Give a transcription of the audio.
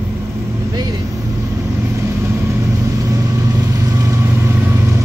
We made it.